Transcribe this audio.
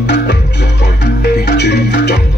Remix by DJ.